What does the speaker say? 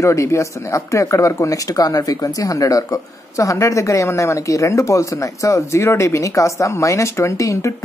dB వస్తుంది. Up to ఎక్కడి వరకు? Next corner frequency 100 వరకు. సో 100 దగ్గర ఏమున్నాయి మనకి? రెండు పోల్స్ ఉన్నాయి. సో 0 dBని కాస్త -20 ఇంటూ.